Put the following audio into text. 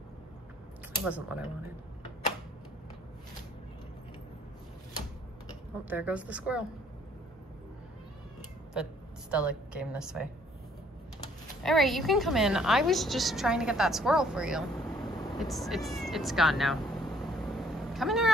That wasn't what I wanted. Oh, there goes the squirrel. But Stella came this way. All right, you can come in. I was just trying to get that squirrel for you. It's gone now. Come in.